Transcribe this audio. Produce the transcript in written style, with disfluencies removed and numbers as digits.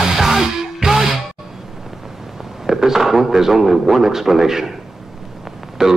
At this point, there's only one explanation.